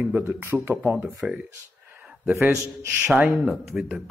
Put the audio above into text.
But the truth upon the face. The face shineth with the